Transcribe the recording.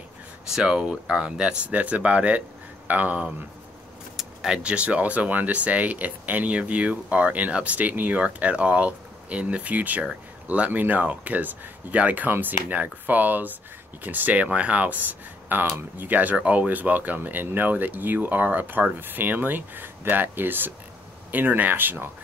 So that's about it. I just also wanted to say, if any of you are in upstate New York at all in the future, let me know, because you got to come see Niagara Falls. You can stay at my house. You guys are always welcome, and know that you are a part of a family that is international.